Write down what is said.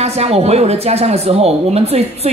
乡，我回我的家乡的时候，我们最最。